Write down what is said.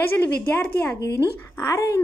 ಕಾಲೇಜಲ್ಲಿ ವಿದ್ಯಾರ್ಥಿ ಆಗಿದ್ದೀನಿ. 6ರಿಂದ.